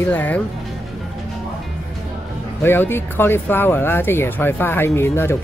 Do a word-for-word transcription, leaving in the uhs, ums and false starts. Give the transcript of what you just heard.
靚。佢有啲 cauliflower 啦，即係椰菜花喺面啦，做。